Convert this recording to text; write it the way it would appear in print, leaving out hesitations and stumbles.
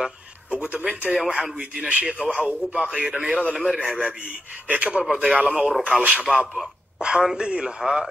Ugu dambeyntii ayaan waxaan weydiinay sheikha waxa uu ugu baaqayay dhallinyarada la marin habaabiyey ee ka barbar dagaalama ururka Al-Shabaab. Waxaan dhihi lahaa.